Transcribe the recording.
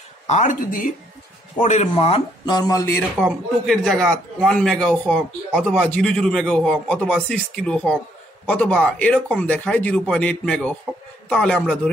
আর যদি পরের মান নর্মালি এরকম টুকের জায়গা 1 মেগা ওহম অথবা 00 মেগা ওহম অথবা 6 কিলো ওহম অথবা এরকম দেখায় 0.8 মেগা ওহম, তাহলে আমরা ধরে